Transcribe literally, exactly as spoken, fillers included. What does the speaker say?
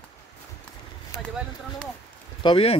Para llevarlo entre los dos. Está bien.